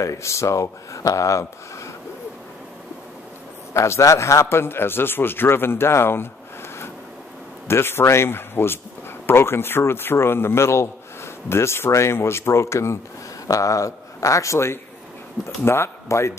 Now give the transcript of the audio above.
So as that happened, as this was driven down, this frame was broken through and through in the middle. This frame was broken, actually not by